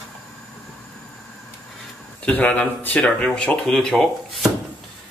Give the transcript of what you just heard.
接下来咱们切点这种小土豆条。